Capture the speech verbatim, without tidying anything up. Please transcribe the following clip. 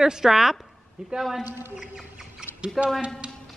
Her strap. Keep going. Keep going.